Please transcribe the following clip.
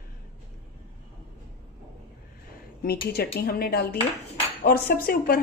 मीठी चटनी हमने डाल दी है और सबसे ऊपर।